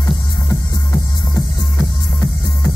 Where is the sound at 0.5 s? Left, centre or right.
Left.